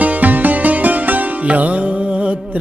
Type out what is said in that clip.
యాత్ర.